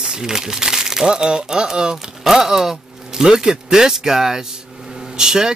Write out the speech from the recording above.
See what this. Uh-oh, uh-oh, uh-oh. Look at this, guys. Check.